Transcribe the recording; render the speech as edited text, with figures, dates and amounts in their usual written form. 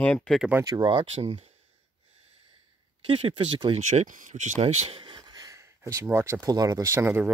Hand pick a bunch of rocks and keeps me physically in shape, which is nice. Had some rocks I pulled out of the center of the